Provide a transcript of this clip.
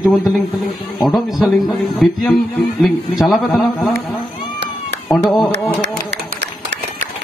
Jibon teling ondo misa ling bitiyam ling chalapetana. Ondo.